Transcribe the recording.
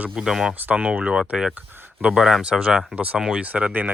Будемо встановлювати, як доберемося вже до самої середини.